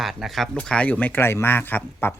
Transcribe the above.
าทนะครับ ลูกค้าอยู่ไม่ไกลมากครับ ปรับ